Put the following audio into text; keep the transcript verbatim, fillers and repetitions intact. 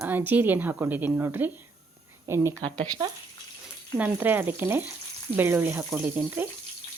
ಜೀರಿಗೆನ ಹಾಕ್ಕೊಂಡಿದ್ದೀನಿ ನೋಡಿರಿ. ಎಣ್ಣೆ ಕಾದ ತಕ್ಷಣ ನಂತರ ಅದಕ್ಕೇ ಬೆಳ್ಳುಳ್ಳಿ ಹಾಕ್ಕೊಂಡಿದ್ದೀನಿ ರೀ.